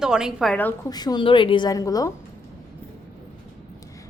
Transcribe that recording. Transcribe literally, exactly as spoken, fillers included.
অনেক ভাইরাল, খুব সুন্দর এই ডিজাইনগুলো।